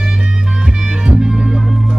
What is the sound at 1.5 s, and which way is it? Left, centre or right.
Music, centre.